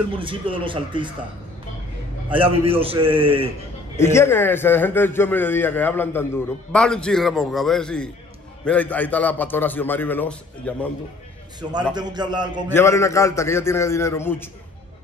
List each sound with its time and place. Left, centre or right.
0.1 s a man's voice: centre
2.3 s a man's voice: centre
3.9 s a man's voice: centre
11.7 s a man's voice: centre
12.6 s a man's voice: centre